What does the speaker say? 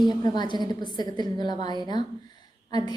പ്രവാചകന്റെ പുസ്തകത്തിൽ നിന്നുള്ള വായന, അധ്യായം.